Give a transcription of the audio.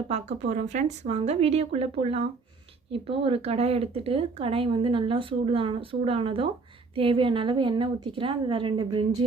பார்க்க போகிறோம் ஃப்ரெண்ட்ஸ். வாங்க வீடியோக்குள்ளே போகலாம். இப்போது ஒரு கடாய் எடுத்துகிட்டு கடாய் வந்து நல்லா சூடானதும் தேவையான அளவு எண்ணெய் ஊற்றிக்கிறேன். அதில் 2 பிரிஞ்சி.